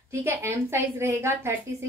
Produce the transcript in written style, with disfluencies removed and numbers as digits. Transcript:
ठीक है। M size रहेगा, 36।